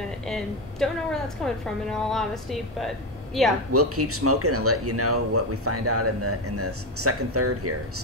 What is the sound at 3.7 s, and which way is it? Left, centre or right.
Speech, right.